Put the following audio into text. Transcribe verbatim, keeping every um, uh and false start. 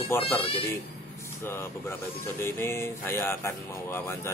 Supporter. Jadi beberapa episode ini saya akan mewawancara.